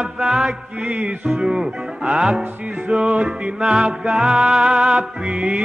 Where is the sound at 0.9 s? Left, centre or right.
Right.